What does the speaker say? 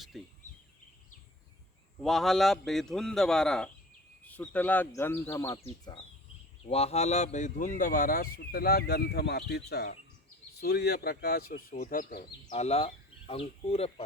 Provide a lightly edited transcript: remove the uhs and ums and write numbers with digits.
वाहाला बेधुंद वारा, सुटला गंध मातीचा. वाहाला बेधुंद वारा, सुटला गंध मातीचा. सूर्यप्रकाश शोधत आला अंकुर.